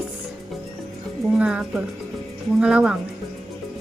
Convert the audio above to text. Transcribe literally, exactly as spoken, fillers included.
Bunga apa? Bunga lawang.